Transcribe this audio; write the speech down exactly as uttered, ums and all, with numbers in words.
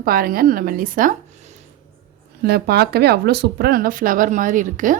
பாருங்கள், நல்லா மெல்லிசாக நல்லா பார்க்கவே அவ்வளோ சூப்பராக நல்லா ஃப்ளவர் மாதிரி இருக்குது.